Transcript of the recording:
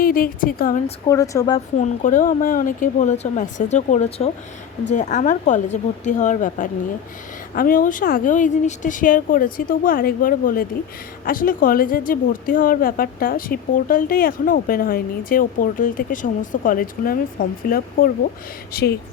এই দেখছি কমেন্টস করেছো বা ফোন করেও আমায় অনেকে বলেছো, মেসেজও করেছো যে আমার কলেজে ভর্তি হওয়ার ব্যাপার নিয়ে। আমি অবশ্য আগেও এই জিনিসটা শেয়ার করেছি, তবু আরেকবার বলে দিই। আসলে কলেজের যে ভর্তি হওয়ার ব্যাপারটা, সেই পোর্টালটাই এখনও ওপেন হয়নি, যে ও পোর্টাল থেকে সমস্ত কলেজগুলো আমি form fill up করবো, সেই।